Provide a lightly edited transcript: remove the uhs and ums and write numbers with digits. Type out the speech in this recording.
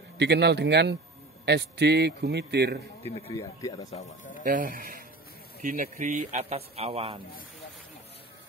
Dikenal dengan SD Gumitir di negeri di atas awan. Di negeri atas awan.